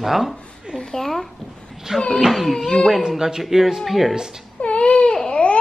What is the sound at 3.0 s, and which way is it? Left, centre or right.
Speech, right.